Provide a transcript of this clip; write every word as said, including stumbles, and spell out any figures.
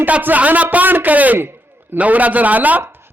मिनिटाचं अनापान करेन. नवरा जर आला.